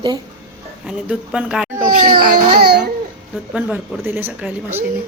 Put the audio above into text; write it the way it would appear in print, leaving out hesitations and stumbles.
ते आणि दूध पण काढून टोपशीन काढून ठेवतो. दूध पण भरपूर दिले सकाळी म्हशीने.